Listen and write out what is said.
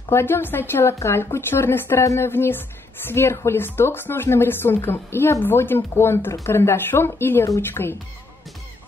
Кладем сначала кальку черной стороной вниз, сверху листок с нужным рисунком и обводим контур карандашом или ручкой.